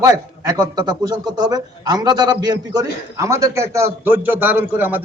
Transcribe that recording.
একত্রতা পোষণ করতে হবে। আমরা যারা বিএনপি করি, আমাদেরকে একটা ধৈর্য ধারণ করে আমাদের।